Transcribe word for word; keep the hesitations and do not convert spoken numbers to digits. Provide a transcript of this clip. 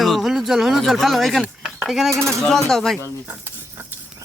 হলুদ জল, হলুদ জল ফেলো এখানে, এখানে, এখানে একটু জল দাও ভাই।